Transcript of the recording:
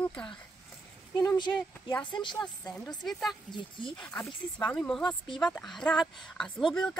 Jenomže já jsem šla sem do světa dětí, abych si s vámi mohla zpívat a hrát a zlobilka.